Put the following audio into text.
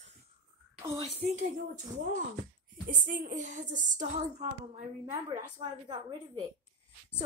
Oh, I think I know what's wrong. This thing, it has a stalling problem. I remember, that's why we got rid of it. So